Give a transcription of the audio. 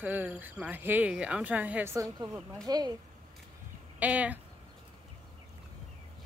Cause my head, I'm trying to have something cover my head. And